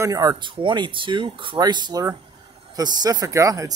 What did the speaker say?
Our 22 Chrysler Pacifica. It's